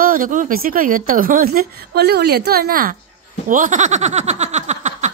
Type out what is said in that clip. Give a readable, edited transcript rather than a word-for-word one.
Cov koj pem xib koj yuav tawm ua lwj ua liam tuaj na. Ua.